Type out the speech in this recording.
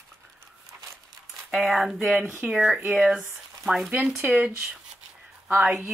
And then here is my vintage. I